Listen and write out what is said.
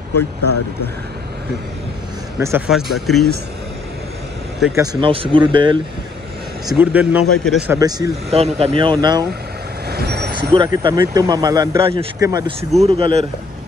Coitado, cara. Nessa fase da crise, tem que assinar o seguro dele. O seguro dele não vai querer saber se ele está no caminhão ou não. O seguro aqui também tem uma malandragem, o esquema do seguro, galera.